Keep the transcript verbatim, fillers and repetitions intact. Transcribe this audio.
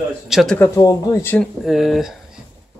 Çatı katı olduğu için e,